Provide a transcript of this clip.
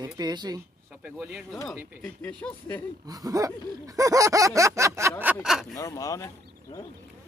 Tem peixe aí. Só pegou ali, ajuda, tem peixe. Tem peixe, eu sei. Normal, né? Hã?